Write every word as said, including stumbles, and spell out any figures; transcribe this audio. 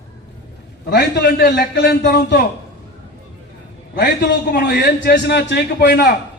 రైతులంటే లెక్కలేనితనంతో రైతులకు మనం ఏం చేసినా చేయకపోయినా.